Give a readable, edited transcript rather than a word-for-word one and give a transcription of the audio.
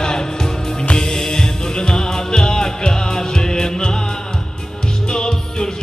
Мне нужна така жена, чтоб всю